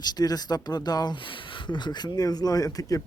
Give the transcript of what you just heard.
400 продав. Не знаю, я таке.